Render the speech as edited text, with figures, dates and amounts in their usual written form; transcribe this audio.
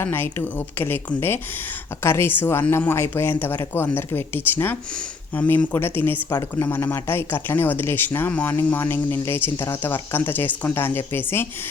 Night ఓపిక లేకుండే curries అన్నము అయిపోయేంత వరకు అందరికి పెట్టించిన. మేము కూడా తినేసి పడుకున్నాం అన్నమాట. ఇక అట్లనే వదిలేసిన. మార్నింగ్ మార్నింగ్ నేను లేచిన తర్వాత వర్క్ అంతా చేసుకుంటా అని చెప్పేసి.